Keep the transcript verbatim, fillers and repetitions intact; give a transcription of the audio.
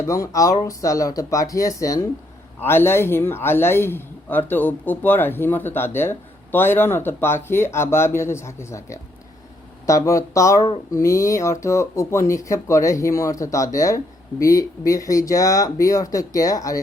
এবং আরসালা অর্থ পাঠিয়েছেন, আলাইহিম, আলাই অর্থ উপর আর হিম অর্থ তাদের, তয়রন অর্থ পাখি, আবাবিল অর্থ ঝাঁকে ঝাঁকে। তারপর তার মি অর্থ উপনিক্ষেপ করে, হিম অর্থ তাদের, বি বি হিজা, বি অর্থ কে আর।